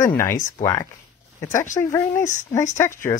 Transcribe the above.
A nice black. It's actually very nice, nice texture.